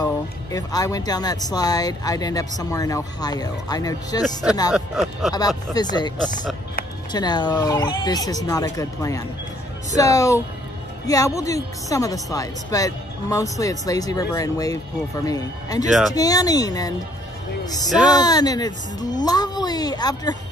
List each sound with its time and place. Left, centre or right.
0.0 s speech: centre
4.7 s speech: centre
5.7 s speech: centre
18.1 s speech: centre